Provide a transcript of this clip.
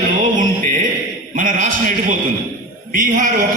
ఉంటే మన రాష్ట్రం ఎటుపోతుంది? బీహార్ ఒక